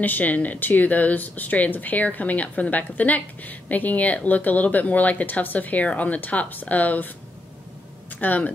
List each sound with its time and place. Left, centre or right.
0.0 s speech: left
8.2 s speech: left